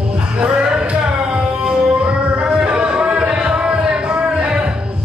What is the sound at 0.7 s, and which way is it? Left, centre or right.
Tabla, right.